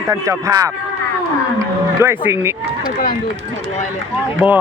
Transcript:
ท่านเจ้าภาพ ด้วยสิ่งนี้ กำลังดู600เลย บอ